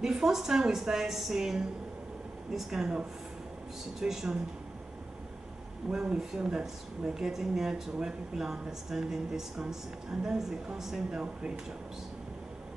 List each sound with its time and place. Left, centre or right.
0.0 s speech: centre
5.9 s speech: centre